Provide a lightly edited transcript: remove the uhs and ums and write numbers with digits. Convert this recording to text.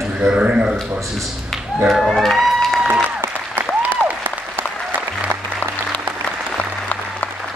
That are in other places that are.